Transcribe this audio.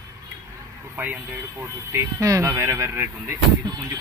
500, 450 అలా వేరే వేరే రేట్ ఉంది. ఇది కొంచెం.